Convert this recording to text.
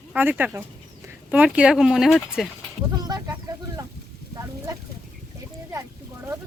আমাদের তাকাও, তোমার কিরকম মনে হচ্ছে? প্রথমবার কাঁকড়া তুললাম, দারুণ লাগছে। এটা যদি আরেকটু বড় হতো।